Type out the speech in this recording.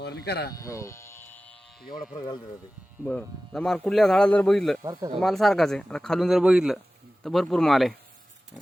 फवारणी करा. हो. एवढा फरक झाला त्याचा ते. बरोबर. आता माल कुठल्या झाडाला जर बघितलं तर माल सारखाच आहे. आता खालून जर बघितलं तर भरपूर माल आहे.